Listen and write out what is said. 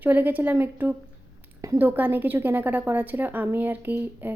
চলে গেছিলাম একটু দোকানে, কিছু কেনাকাটা করার ছিল। আমি আর কি।